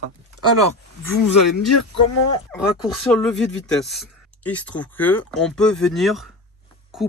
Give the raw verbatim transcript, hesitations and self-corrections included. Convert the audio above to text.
Alors, vous allez me dire comment raccourcir le levier de vitesse. Il se trouve que on peut venir